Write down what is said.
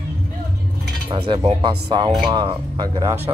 Mas é bom passar uma graxa.